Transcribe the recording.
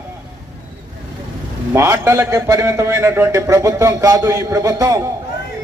మాటలకి పరిమితమైనటువంటి ప్రభుత్వం కాదు ఈ ప్రభుత్వం.